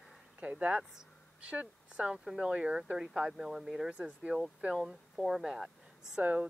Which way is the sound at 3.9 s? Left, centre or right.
Centre.